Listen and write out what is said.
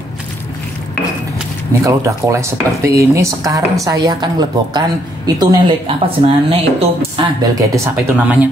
Ini kalau udah koles seperti ini, sekarang saya akan melebokkan itu nelek apa jenenge itu, belgedes apa itu namanya.